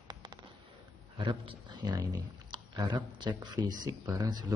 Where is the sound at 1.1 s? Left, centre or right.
Centre.